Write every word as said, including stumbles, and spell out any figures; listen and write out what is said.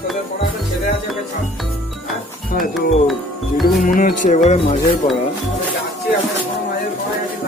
হ্যাঁ, তো যেটুকু মনে হচ্ছে এবারে মাঝের পাড়া।